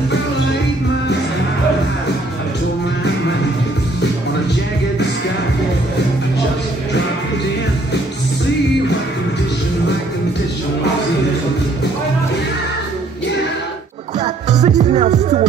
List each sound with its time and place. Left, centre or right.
14.2 s music: right